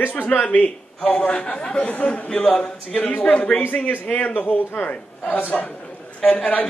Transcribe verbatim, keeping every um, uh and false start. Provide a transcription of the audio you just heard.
This was not me. How old are you? eleven. To get an He's been raising his hand the whole time. That's fine. And, and I